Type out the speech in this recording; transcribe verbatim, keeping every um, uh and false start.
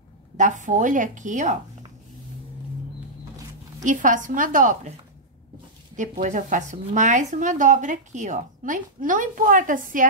Da folha aqui, ó. E faço uma dobra. Depois, eu faço mais uma dobra aqui, ó. Não, não importa se